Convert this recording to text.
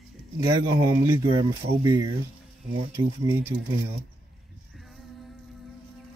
Gotta go home, at least grab me 4 beers. 1, 2 for me, 2 for him.